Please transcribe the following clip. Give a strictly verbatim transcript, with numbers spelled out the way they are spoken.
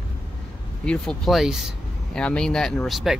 Beautiful place, and I mean that in a respectful.